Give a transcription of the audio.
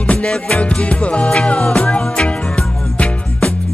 Never give up.